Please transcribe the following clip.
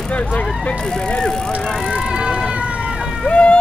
They're taking pictures ahead of you. Oh, yeah.